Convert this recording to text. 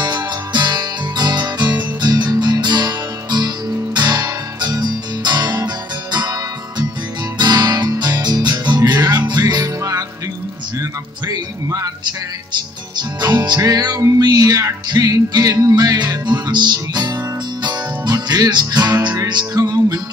Yeah, I paid my dues and I paid my tax. So don't tell me I can't get mad when I see what this country's coming.